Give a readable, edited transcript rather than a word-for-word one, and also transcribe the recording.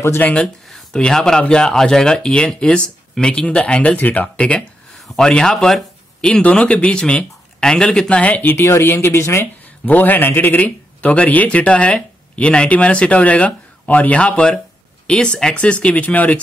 Opposite angle. तो यहां पर आप आ जाएगा EN is making the angle theta, ठीक है। और यहां पर इन दोनों के बीच में एंगल कितना है ET और EN के बीच में, वो है 90 डिग्री। तो अगर ये थीटा है, ये 90 माइनस थीटा हो जाएगा। और यहां पर इस एक्सिस के बीच में और